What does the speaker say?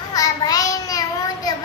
ભાઈને હું.